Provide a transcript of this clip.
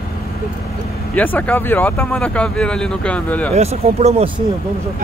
E essa cavirota, manda caveira ali no câmbio ali, ó. Essa compramos assim, o dono já.